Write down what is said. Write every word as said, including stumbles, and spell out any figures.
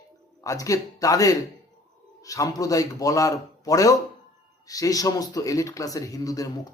আজকে তাদের সাম্প্রদায়িক বলার পরেও সেই সমস্ত এলিট ক্লাসের হিন্দুদের মুখ।